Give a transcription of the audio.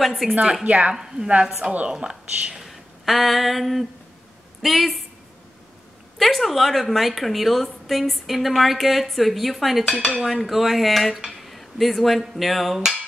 160. Not, yeah, that's a little much. And there's a lot of microneedle things in the market, so if you find a cheaper one, go ahead. This one, no.